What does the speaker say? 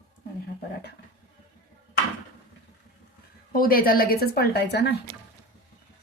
आणि हा पराठा होऊ द्यायचा, लगेचच पलटायचा नाही.